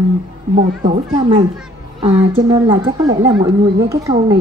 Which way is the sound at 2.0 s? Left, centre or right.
Centre.